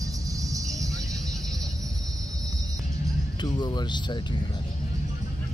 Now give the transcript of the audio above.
2 overs 13 run.